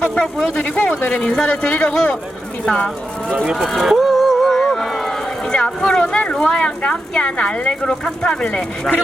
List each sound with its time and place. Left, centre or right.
0.0 s speech: left
0.6 s speech: left
1.1 s speech: centre
3.4 s speech: centre
3.8 s a sound: centre
5.5 s speech: centre
7.7 s speech: centre